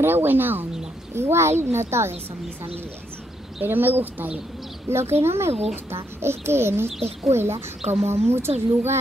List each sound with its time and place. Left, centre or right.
0.0 s a woman's voice: right
1.1 s speech: right
3.6 s speech: right
4.8 s speech: right